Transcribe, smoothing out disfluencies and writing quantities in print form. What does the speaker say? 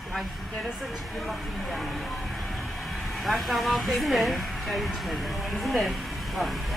Ay, terasa çıkayım atayım kendimi. Ben kahvaltı Bizim ev. etmedim. Çay içmedim. Bizim ev. Var.